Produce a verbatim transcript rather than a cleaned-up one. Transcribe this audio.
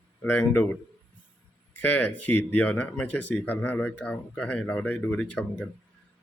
แรงดูด แค่ขีดเดียวนะ ไม่ใช่ สี่พันห้าร้อยเก้า ก็ให้เราได้ดูได้ชมกัน